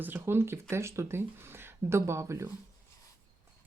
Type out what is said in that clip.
Розрахунків теж туди добавлю.